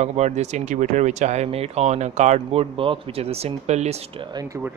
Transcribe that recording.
Talk about this incubator which I have made on a cardboard box, which is the simplest incubator.